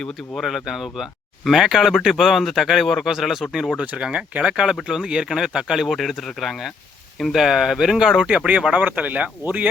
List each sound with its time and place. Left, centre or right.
0.3 s speech: centre
3.8 s speech: right
5.9 s speech: centre
8.3 s speech: right